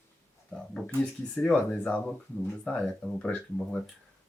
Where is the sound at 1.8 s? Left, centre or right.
Centre.